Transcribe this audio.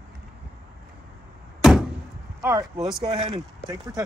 All right, well, let's go ahead and take for test.